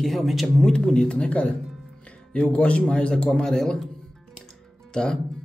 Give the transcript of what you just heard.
Realmente é muito bonito, né, cara? Eu gosto demais da cor amarela, tá?